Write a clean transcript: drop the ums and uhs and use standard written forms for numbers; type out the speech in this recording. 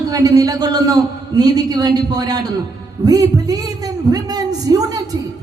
വേണ്ടി നിലകൊള്ളുന്നു, നീതിക്ക് വേണ്ടി പോരാടുന്നു. We believe in women's unity.